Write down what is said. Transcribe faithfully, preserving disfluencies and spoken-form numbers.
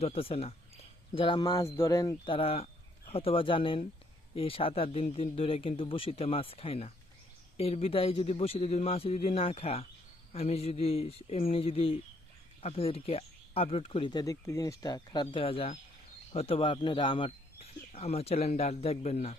ধরতেছে না। যারা মাছ ধরেন তারা হয়তোবা জানেন, এই সাত আট দিন দিন ধরে কিন্তু বসিতে মাছ খায় না। এর বিদায় যদি বসিতে যদি মাছ যদি না খা, আমি যদি এমনি যদি আপনাদেরকে আপলোড করি, তা দেখতে জিনিসটা খারাপ দেখা যায়, হয়তোবা আপনারা আমার আমার চ্যানেলটা আর দেখবেন না।